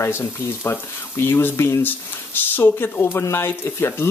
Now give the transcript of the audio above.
Rice and peas, but we use beans. Soak it overnight. If you at